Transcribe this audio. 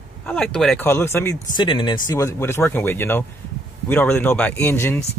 I like the way that car looks. Let me sit in it and see what it's working with, you know? We don't really know about engines.